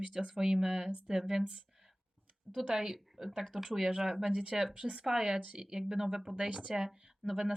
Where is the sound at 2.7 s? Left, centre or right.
Centre.